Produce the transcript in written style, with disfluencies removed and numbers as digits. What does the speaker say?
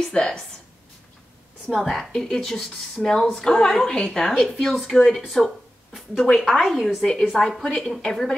This. Smell that. It just smells good. Oh, I don't hate that. It feels good. So the way I use it is I put it in everybody's